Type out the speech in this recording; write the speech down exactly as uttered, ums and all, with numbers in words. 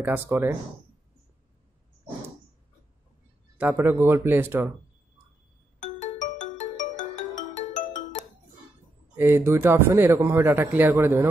কাজ করে। তারপরে Google play store, এই দুইটা অপশনে এরকমভাবে ডাটা ক্লিয়ার করে দেবেন।